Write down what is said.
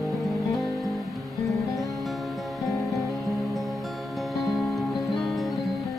(no speech)